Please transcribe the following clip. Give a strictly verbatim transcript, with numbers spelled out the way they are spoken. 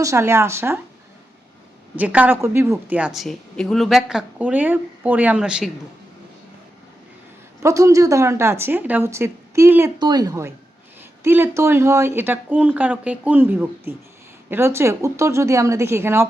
সালে আসা যে কারক বিভক্তি আছে, এগুলো ব্যাখ্যা করে পরে আমরা শিখব। প্রথম যে উদাহরণটা আছে, এটা হচ্ছে তিলে তৈল হয়। তিলে তৈল হয়, এটা কোন কারকে কোন বিভক্তি? এটা হচ্ছে উত্তর যদি আমরা দেখি এখানে।